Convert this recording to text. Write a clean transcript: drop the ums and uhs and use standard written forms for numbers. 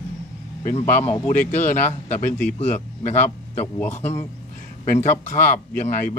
เป็นปลาหมอ Blue Tiger นะแต่เป็นสีเผือกนะครับแต่หัวเขา เป็นคาบๆยังไง